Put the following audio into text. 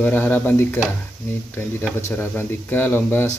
Juara harapan 3. Ini Randy dapat juara harapan 3 lomba.